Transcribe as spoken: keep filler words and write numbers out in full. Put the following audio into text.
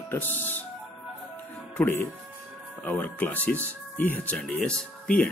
Today our class is E H and S, P.